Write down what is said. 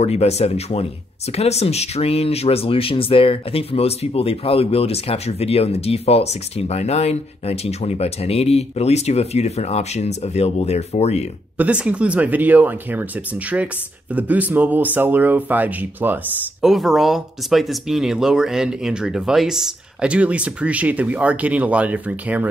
By 720. So kind of some strange resolutions there. I think for most people, they probably will just capture video in the default 16 by 9, 1920 by 1080, but at least you have a few different options available there for you. But this concludes my video on camera tips and tricks for the Boost Mobile Celero 5G Plus. Overall, despite this being a lower end Android device, I do at least appreciate that we are getting a lot of different cameras.